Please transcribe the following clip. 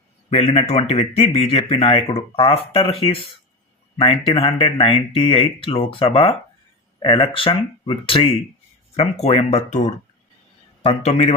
వెళ్ళినటువంటి వ్యక్తి బీజేపీ నాయకుడు. After his 1998 Lok Sabha election victory from Coimbatore. 19.